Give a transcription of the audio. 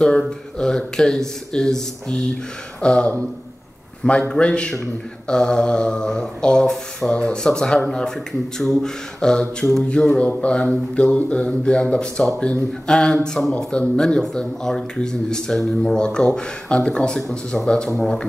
Third case is the migration of sub-Saharan African to Europe, and they end up stopping, and some of them, many of them, are increasingly staying in Morocco, and the consequences of that on Moroccan.